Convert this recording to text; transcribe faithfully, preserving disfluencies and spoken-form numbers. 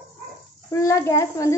ஃபுல்லாக கேஸ் வந்து.